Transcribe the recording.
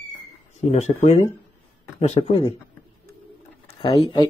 Si no se puede, no se puede. Ahí, ahí.